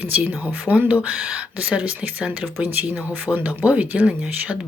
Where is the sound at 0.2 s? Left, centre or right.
Right.